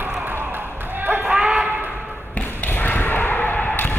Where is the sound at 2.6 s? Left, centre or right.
Left.